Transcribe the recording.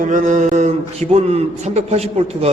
되면은 기본 380V가